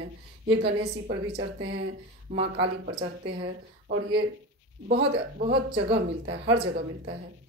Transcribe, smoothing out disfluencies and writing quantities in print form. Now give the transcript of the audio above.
ये गणेश जी पर भी चढ़ते हैं, माँ काली पर चढ़ते हैं और ये बहुत बहुत जगह मिलता है, हर जगह मिलता है।